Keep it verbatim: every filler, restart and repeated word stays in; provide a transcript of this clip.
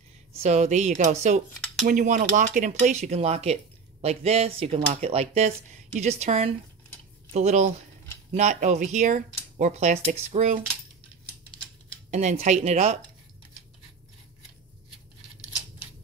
So there you go. So when you want to lock it in place, you can lock it like this. You can lock it like this. You just turn the little nut over here or plastic screw and then tighten it up.